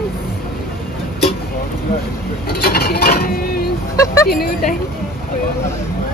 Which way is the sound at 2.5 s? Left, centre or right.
Left.